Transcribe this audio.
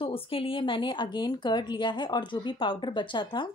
तो उसके लिए मैंने अगेन कर्ड लिया है और जो भी पाउडर बचा था।